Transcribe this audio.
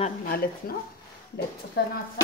ማለት ነው። ለጥፈናታል።